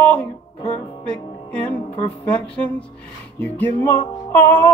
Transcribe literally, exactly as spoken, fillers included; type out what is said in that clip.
All your perfect imperfections, you give my all.